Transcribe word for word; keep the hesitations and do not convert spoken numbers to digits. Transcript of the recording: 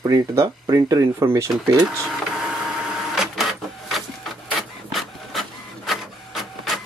Print the printer information page.